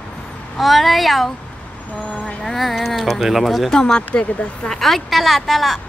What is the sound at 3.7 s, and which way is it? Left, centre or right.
Speech, centre.